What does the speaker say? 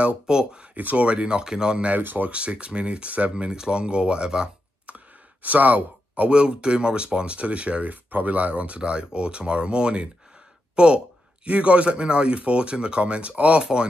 But it's already knocking on now. It's like 6 minutes, 7 minutes long or whatever. So I will do my response to the sheriff probably later on today or tomorrow morning. But you guys let me know your thoughts in the comments. I find